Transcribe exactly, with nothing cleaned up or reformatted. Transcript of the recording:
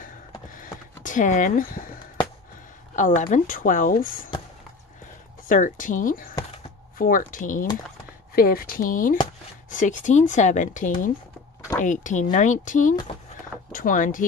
ten, eleven, twelve, thirteen, fourteen, fifteen, sixteen, seventeen, eighteen, nineteen, twenty.